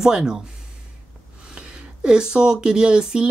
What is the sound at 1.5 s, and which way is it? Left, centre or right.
Speech, right.